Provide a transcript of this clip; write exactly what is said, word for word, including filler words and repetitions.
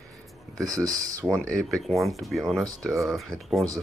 This is one epic one, to be honest. Uh, it burns the